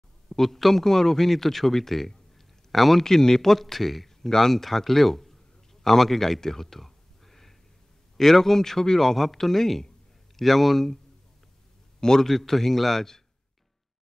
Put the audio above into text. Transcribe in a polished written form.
উত্তম কুমার অভিনীত ছবিতে এমনকি নেপথ্যে গান থাকলেও আমাকে গাইতে হতো। এরকম ছবির অভাব তো নেই, যেমন মরুতীর্থ হিংলাজ।